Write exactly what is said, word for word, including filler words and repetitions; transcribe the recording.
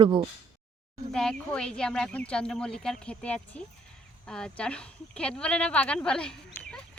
দেখো, এই যে আমরা এখন চন্দ্রমল্লিকার খেতে আছি। ক্ষেত বলে না বাগান বলে।